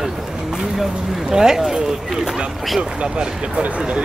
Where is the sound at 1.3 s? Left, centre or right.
Right.